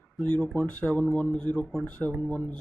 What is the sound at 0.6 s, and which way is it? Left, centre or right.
Speech, left.